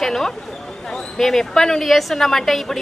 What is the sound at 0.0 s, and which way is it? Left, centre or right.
A woman's voice, centre.